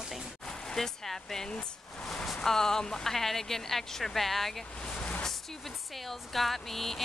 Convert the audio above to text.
This happened. I had to get an extra bag. Stupid sales got me.